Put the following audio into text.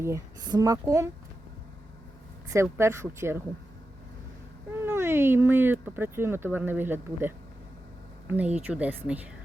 Смаком це в першу чергу. Ну і ми попрацюємо, товарний вигляд буде в неї чудесний.